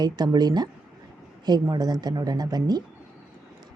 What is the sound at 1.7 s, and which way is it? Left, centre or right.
Speech, right.